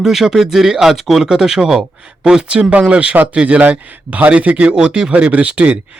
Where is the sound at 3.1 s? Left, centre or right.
Right.